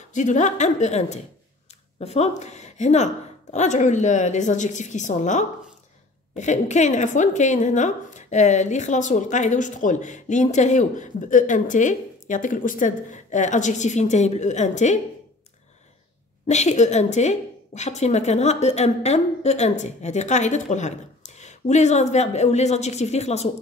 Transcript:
زيدوا لها MENT. مفهوم؟ هنا راجعوا les adjectifs qui sont là. وكاين، عفوا، كاين هنا اللي خلاصوا. القاعدة واش تقول؟ اللي ينتهيو ب ENT، يعطيك الأستاذ adjectif ينتهي بال ENT، نحي ENT وحط في مكانها EMMENT. هذه قاعدة تقول هكذا. و les adverbes او les adjectifs اللي خلاصوا.